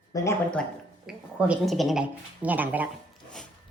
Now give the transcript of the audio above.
เบิ่งได้ผลตรวจโควิดมันสิเป็นจังไดเนี่ยดังไปแล้ว